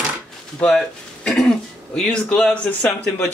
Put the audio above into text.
But use gloves or something, but